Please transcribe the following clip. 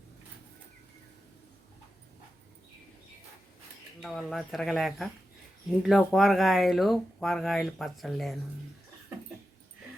ఎండ వల్ల తిరగలేక ఇంట్లో కూరగాయలు పచ్చళ్ళేను.